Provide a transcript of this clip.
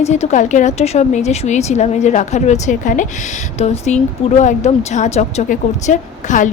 যেহেতু কালকে রাত্রে সব মেজে শুয়েছিলাম, এই যে রাখা রয়েছে এখানে, তো সিঙ্ক পুরো একদম ঝাঁ চকচকে করছে, খালি।